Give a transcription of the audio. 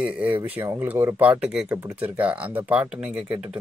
விஷயம், உங்களுக்கு ஒரு பாட்டு கேட்க பிடிச்சிருக்கா, அந்த பாட்டு நீங்கள் கேட்டுட்டு.